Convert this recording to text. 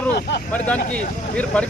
మరి దానికి మీరు.